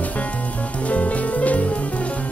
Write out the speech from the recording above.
(no speech)